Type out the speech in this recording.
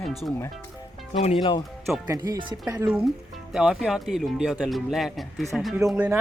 เห็นซูมไหม ก็วันนี้เราจบกันที่ 18 หลุม แต่ออสพี่ออสตีหลุมเดียวแต่หลุมแรกเนี่ยตีสองทีลงเลยนะ